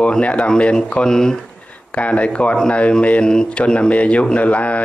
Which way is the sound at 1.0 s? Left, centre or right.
Centre.